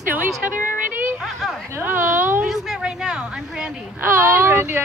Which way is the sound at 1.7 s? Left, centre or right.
Right.